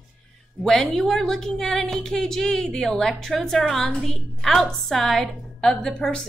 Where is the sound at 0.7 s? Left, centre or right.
Centre.